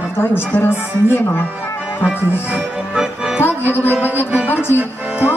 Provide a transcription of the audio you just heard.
Prawda? Już teraz nie ma takich. Tak, jak najbardziej to.